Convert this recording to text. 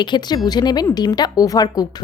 এক্ষেত্রে বুঝে নেবেন ডিমটা ওভার কুকড।